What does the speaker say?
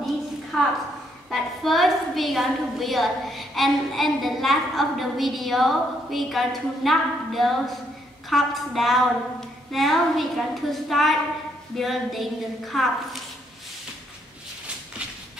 These cups. But first we're going to build, and in the last of the video we're going to knock those cups down. Now we're going to start building the cups.